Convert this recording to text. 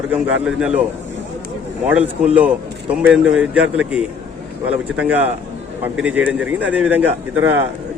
వర్గం గార్లదిన్నెలో మోడల్ స్కూల్లో 98 విద్యార్థులకి వాళ్ళ ఉచితంగా పంపిణీ చేయడం జరిగింది. అదేవిధంగా ఇతర